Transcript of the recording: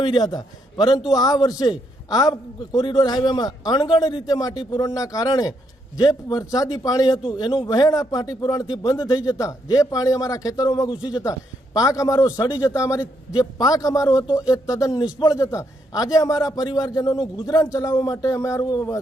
રહ્યા હતા. પરંતુ આ વર્ષે આ કોરિડોર હાઈવેમાં અણગણ રીતે માટી પૂરણના કારણે જે વરસાદી પાણી હતું એનું વહેણ આ માટી પુરાણથી બંધ થઈ જતા, જે પાણી અમારા ખેતરોમાં ઘૂસી જતા, પાક અમારો સડી જતા, અમારી જે પાક અમારો હતો એ તદ્દન નિષ્ફળ જતા, આજે અમારા પરિવારજનોનું ગુજરાન ચલાવવા માટે અમારું.